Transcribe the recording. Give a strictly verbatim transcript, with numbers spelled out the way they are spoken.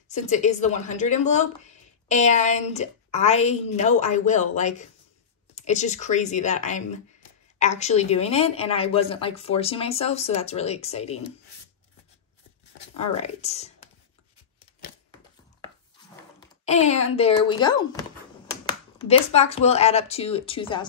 since it is the one hundred envelope, and I know I will. Like, it's just crazy that I'm actually doing it and I wasn't like forcing myself, so that's really exciting. All right. And there we go. This box will add up to two thousand.